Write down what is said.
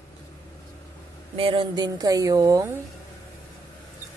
Meron din kayong